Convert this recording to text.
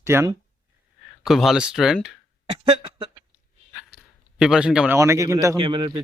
টিয়ান খুব ভালো student. Preparation কেমন? অনেকে কিন্তু এখন।